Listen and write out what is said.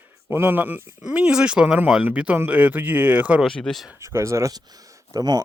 Воно мені зайшло нормально. Бітон тоді хороший десь. Чекай, зараз. Тому.